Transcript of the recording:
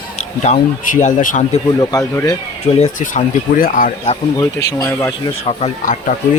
Down Sealdah Shantipur local ধরে চলে এসেছি শান্তিপুরে। আর এখন ঘড়িতে সময় বাজলো সকাল 8টা 20।